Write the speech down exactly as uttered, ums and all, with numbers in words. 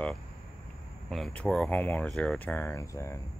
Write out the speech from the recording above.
One of them Toro homeowner zero turns, and.